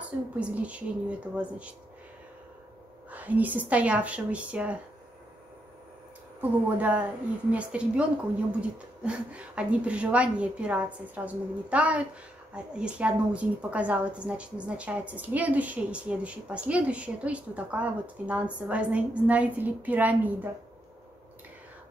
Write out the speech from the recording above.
По извлечению этого, значит, несостоявшегося плода, и вместо ребенка у нее будет одни переживания и операции сразу нагнетают. А если одно УЗИ не показало, это значит назначается следующее, и следующее, и последующее. То есть вот такая вот финансовая, знаете ли, пирамида.